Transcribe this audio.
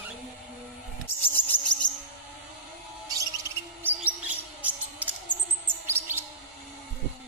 (no speech)